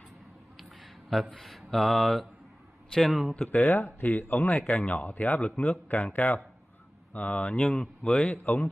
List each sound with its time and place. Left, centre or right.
1.1 s speech: centre
3.4 s speech: left
4.6 s speech: centre
4.8 s speech: left
7.6 s speech: centre